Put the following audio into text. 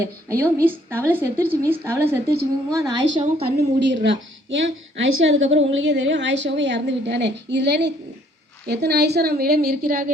ஐயோ மிஸ் தவளை செத்துருச்சு மிஸ், தவளை செத்துருச்சு மிஸ். அந்த ஆயிஷாவும் கண்ணு மூடிடுறா. ஏன் ஆயிஷா அதுக்கப்புறம் உங்களுக்கே தெரியும் ஆயிஷாவும் இறந்து விட்டானே. இதுல எத்தனை ஆயிஷா நம்மிடம் இருக்கிறார்கள்.